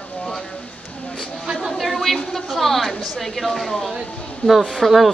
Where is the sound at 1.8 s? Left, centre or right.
Centre.